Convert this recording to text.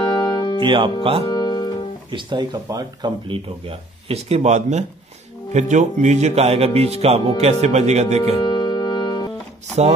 ये आपका स्थायी का पार्ट कंप्लीट हो गया। इसके बाद में फिर जो म्यूजिक आएगा बीच का वो कैसे बजेगा देखें। सा।